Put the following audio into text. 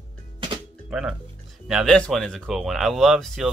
Why not? Now this one is a cool one. I love sealed